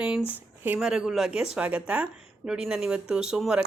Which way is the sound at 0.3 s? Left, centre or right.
Right.